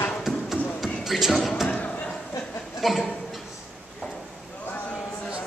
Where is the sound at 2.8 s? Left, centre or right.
Centre.